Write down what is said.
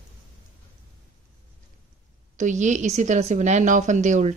तो ये इसी तरह से बनाया, 9 फंदे उल्टे।